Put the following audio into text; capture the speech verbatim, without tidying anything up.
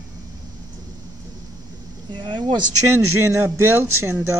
Yeah, I was changing a belt and uh,